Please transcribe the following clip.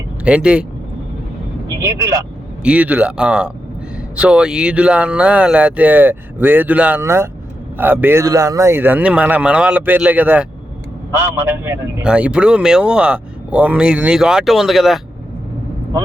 ఏంటి? ఈదుల. ఈదుల. సో ఈదుల అన్నా లేకపోతే వేదుల అన్నా బేదుల అన్నా ఇదన్నీ మన వాళ్ళ పేర్లే కదా. మనమేనండి. ఇప్పుడు మేము నీకు ఆటో ఉంది కదా?